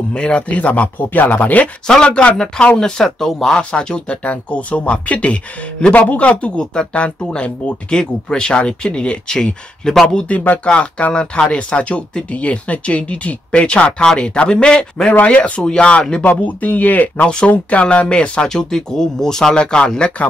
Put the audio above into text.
မဲရာသတင်းစာမှာဖော်ပြလာပါတယ်။ဆာလာက2023မှာစာချုပ်သက်တမ်းကုန်ဆုံးမှာဖြစ်တယ်။လီဗာပူးကသူ့ကိုသက်တမ်းတိုးနိုင်ဖို့တကယ့်ကို pressure တွေဖြစ်နေတဲ့အချိန်လီဗာပူးတင်ဘက်ကကမ်းလှမ်းထားတဲ့စာချုပ်အသစ်တွေရဲ့နှစ်ကြိမ်တိတိပယ်ချထားတယ်။ဒါပေမဲ့မဲရာရဲ့အဆိုအရလီဗာပူးအသင်းရဲ့နောက်ဆုံးကမ်းလှမ်းမဲ့စာချုပ်သစ်ကိုမိုဆာလာကလက်ခံ